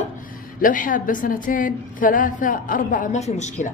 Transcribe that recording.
لو حابة سنتين 3 4 ما في مشكلة.